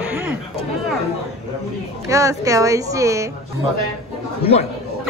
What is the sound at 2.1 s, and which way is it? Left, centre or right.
Speech, centre.